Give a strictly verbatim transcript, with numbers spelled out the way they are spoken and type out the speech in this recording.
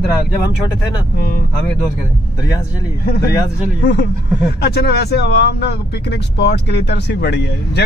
जब हम छोटे थे ना, हमें दोस्त कहते दरिया से चलिए, दरिया से चलिए। अच्छा ना, वैसे अवाम ना पिकनिक स्पॉट्स के लिए तरसी बड़ी है।